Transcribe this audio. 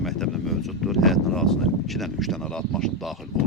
Məktəbində mövcuddur. Həyətin ərazisinə 2 dənə, 3 dənə rahat maşın daxil olur.